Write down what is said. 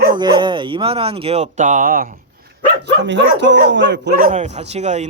한국에 이만한 개 없다. 참 혈통을 보존할 가치가 있는.